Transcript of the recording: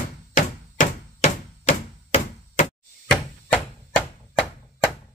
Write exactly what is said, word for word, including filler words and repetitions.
(no speech)